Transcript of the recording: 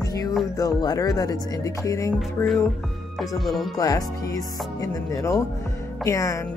View the letter that it's indicating through. There's a little glass piece in the middle, and